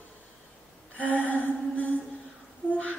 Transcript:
Ten.